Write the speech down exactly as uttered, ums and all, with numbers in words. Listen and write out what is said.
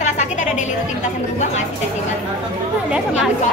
Setelah sakit ada daily rutinitas yang berubah nggak sih, Teh Sibat? Ada, sama aja.